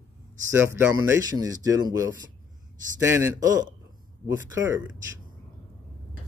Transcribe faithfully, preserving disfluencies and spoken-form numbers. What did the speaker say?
Self-domination is dealing with standing up with courage.